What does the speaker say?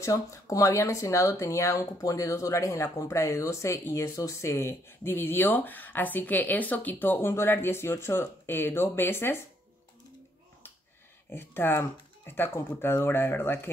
Como había mencionado, tenía un cupón de $2 en la compra de 12 y eso se dividió. Así que eso quitó $1.18 dos veces. Esta computadora, de verdad que